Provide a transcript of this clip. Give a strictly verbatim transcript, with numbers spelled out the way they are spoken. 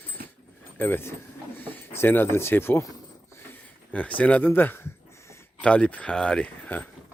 Evet. Senin adın Seyfo. Heh, senin adın da Talip Hari. Ha.